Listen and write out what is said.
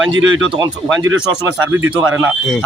108 তখন 108 সবসময় সার্ভিস দিতে পারে না।